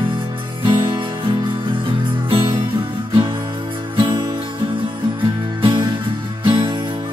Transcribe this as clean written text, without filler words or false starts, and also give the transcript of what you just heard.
(no speech)